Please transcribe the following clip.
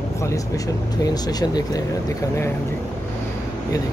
खाली special train station देख रहे हैं, दिखाने आए हैं जी। ये देखिए।